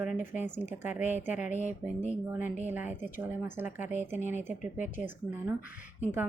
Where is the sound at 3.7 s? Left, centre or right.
Left.